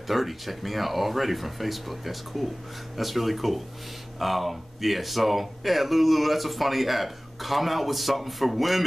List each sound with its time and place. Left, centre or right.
0.1 s speech: centre